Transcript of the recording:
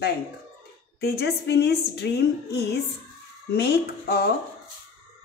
Bank. Tejaswini's dream is make a.